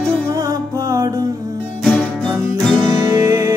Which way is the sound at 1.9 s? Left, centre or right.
Centre.